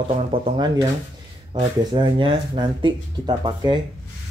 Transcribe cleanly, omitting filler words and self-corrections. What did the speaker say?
Potongan-potongan yang biasanya nanti kita pakai.